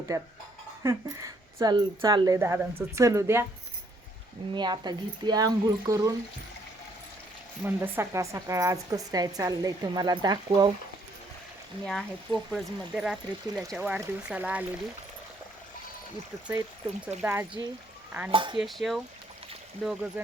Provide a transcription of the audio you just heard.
त्यात चाललंय दादांचं, चलू द्या. मी आता घेते आंघोळ करून. म्हणलं सकाळ सकाळ आज कसं काय चाललंय तुम्हाला दाखवाव. मी आहे पोपळजमध्ये, रात्री पिल्याच्या वाढदिवसाला आलेली. इथंच आहे तुमचं दाजी आणि केशव दोघं जण.